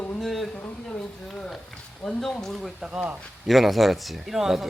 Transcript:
오늘 결혼기념일인 줄 완전 모르고 있다가 일어나서 알았지. 일어나서. 나도.